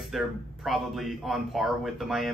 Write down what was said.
They're probably on par with the Miami.